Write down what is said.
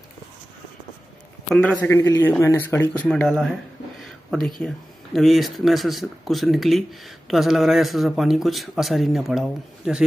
15 second के लिए मैंने इस घड़ी को उसमें डाला है और देखिए जब ये इसमें से कुछ निकली तो ऐसा लग रहा है जैसे पानी कुछ असर ही नहीं पड़ा हो, जैसे।